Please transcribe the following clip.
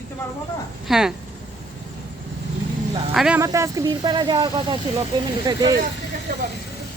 হ্যাঁ, আরে আমার তো আজকে বীরপাড়া যাওয়ার কথা ছিল, পেমেন্ট উঠাইতে।